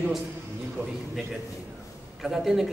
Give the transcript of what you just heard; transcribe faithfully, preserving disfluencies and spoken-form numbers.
Njihovih nekretnina. Kada te nekretnine